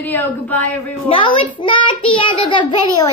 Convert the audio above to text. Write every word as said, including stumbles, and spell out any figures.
Video. Goodbye, everyone. No, it's not the end of the video.